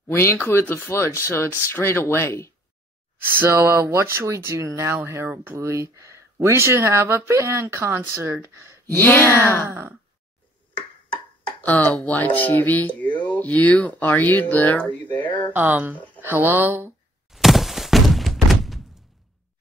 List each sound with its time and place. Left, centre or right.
0.1 s speech: left
3.3 s speech: right
8.9 s speech: left
9.7 s speech: right
11.4 s speech: left
15.5 s speech: right
17.3 s thunk: centre